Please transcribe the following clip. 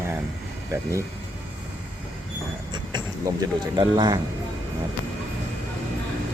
งานแบบนี้ นะฮะ ลมจะดูดจากด้านล่างนะครับ